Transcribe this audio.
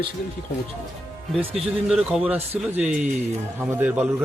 সেখানে কি খবর ছিল? বেশ কিছুদিন ধরে খবর আসছিল যে এই আমাদের বালুরঘাট।